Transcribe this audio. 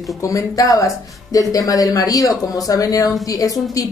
Tú comentabas del tema del marido, como saben, es un tipo.